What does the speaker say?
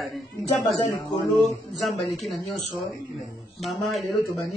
Nzambe aza likolo, Nzambe aleki na nyonso. Mama, lelo tobandi.